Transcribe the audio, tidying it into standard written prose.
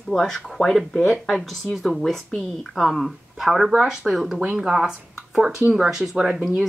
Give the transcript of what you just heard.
Blush quite a bit. I've just used the wispy powder brush. The Wayne Goss 14 brush is what I've been using.